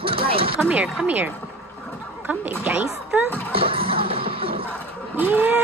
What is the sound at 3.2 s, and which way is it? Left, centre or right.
Speech, centre.